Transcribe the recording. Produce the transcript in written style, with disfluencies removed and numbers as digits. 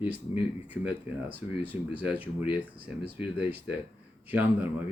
Bir hükümet binası, bir bizim güzel Cumhuriyet Lisemiz, bir de işte jandarma.